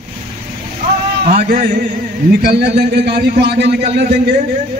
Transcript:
आगे निकलने देंगे, गाड़ी को आगे निकलने देंगे।